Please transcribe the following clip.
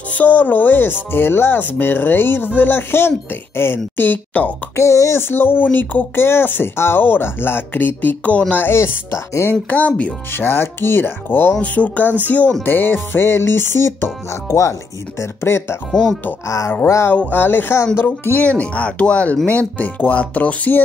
Solo es el hazme reír de la gente en TikTok, que es lo único que hace ahora la criticona esta. En cambio, Shakira con su canción Te Felicito, la cual interpreta junto a Rauw Alejandro, tiene actualmente 400.